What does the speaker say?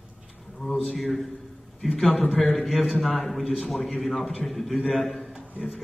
Rose here. If you've come prepared to give tonight, we just want to give you an opportunity to do that. If